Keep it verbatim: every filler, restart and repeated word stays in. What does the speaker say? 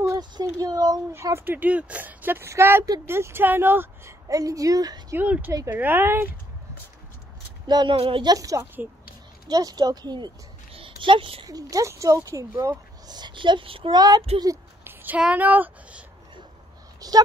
Thing you only have to do, subscribe to this channel and you you'll take a ride. No, no, no, just joking. Just joking. Subs- just joking, bro. Subscribe to the channel. Stop.